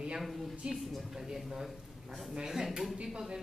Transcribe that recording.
Había muchísimo trayecto, claro, no hay ningún tipo de.